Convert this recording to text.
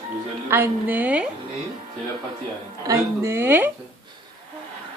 Özelliği var. Anne. Neyi? Telepati yani. Anne.